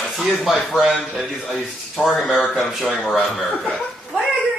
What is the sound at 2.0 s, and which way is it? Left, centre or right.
Speech, centre.